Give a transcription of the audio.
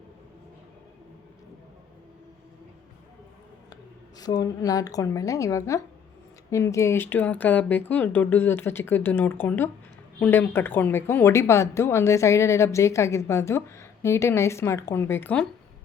So ನಾದ್ಕೊಂಡ್ಮೇಲೆ ಇವಾಗ ನಿಮಗೆ ಎಷ್ಟು ಆಕಾರ ಬೇಕು, ದೊಡ್ಡದು ಅಥವಾ ಚಿಕ್ಕದು ನೋಡಿಕೊಂಡು ಉಂಡೆ ಕಟ್ಕೊಳ್ಬೇಕು. ಒಡಿಬಾರ್ದು, ಅಂದರೆ ಸೈಡಲ್ಲೆಲ್ಲ ಬ್ರೇಕ್ ಆಗಿರಬಾರ್ದು, ನೀಟಾಗಿ ನೈಸ್ ಮಾಡ್ಕೊಳ್ಬೇಕು.